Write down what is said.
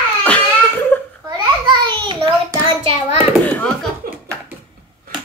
これがいいの、タンちゃんは。分かった。